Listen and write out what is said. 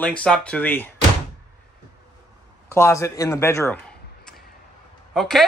Links up to the closet in the bedroom. Okay.